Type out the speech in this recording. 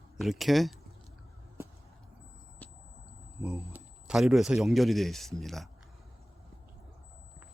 이렇게 뭐 다리로 해서 연결이 되어 있습니다.